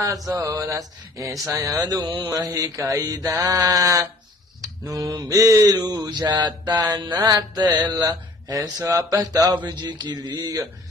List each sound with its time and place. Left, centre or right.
0.3 s mantra: right
5.1 s mantra: right
9.7 s mantra: right